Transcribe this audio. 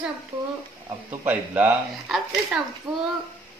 10. Up to 5 lang. Up to 10.